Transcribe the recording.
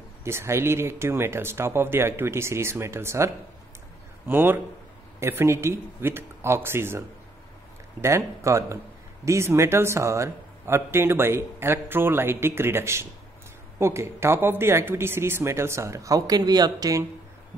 These highly reactive metals, top of the activity series metals, are more affinity with oxygen than carbon. These metals are obtained by electrolytic reduction. Okay, top of the activity series metals are, how can we obtain?